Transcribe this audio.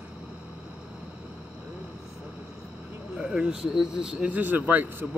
It's just advice.